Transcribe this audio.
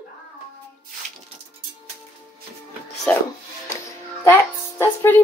So that's pretty